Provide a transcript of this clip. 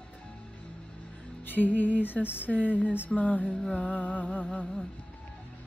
Jesus is my rock.